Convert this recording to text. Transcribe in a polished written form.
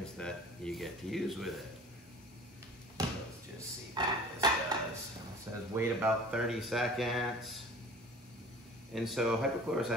That you get to use with it. Let's just see what this does. It says wait about 30 seconds. And so hypochlorous